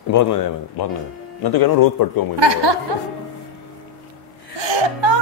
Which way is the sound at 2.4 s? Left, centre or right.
Right.